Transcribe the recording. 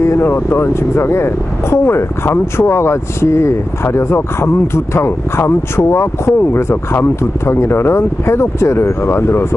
어떤 증상에 콩을 감초와 같이 달여서 감두탕, 감초와 콩, 그래서 감두탕이라는 해독제를 만들어서.